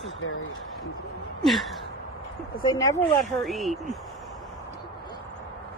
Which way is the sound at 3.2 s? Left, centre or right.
Centre.